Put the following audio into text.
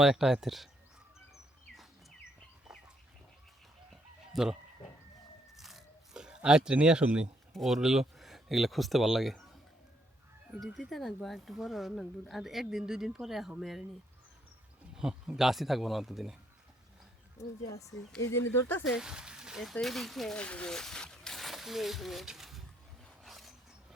একটা আয়তের ধরো, আয়ত্রে নিয়ে আসুমনি, ওর হলো এগুলো খুঁজতে ভালো লাগে। এটি দিতে লাগবো, আর একটু বড় লাগবো, আর একদিন দুই দিন পরে আহো মেয়ের নিয়ে। গাছই থাকবো না অতদিনে। ওই যে আছে, এই জন্য ধরতেছে, এত এদিকে খেয়ে আসবে নেই।